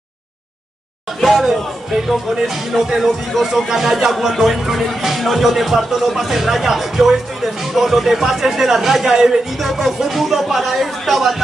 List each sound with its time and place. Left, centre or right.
1.2 s speech: centre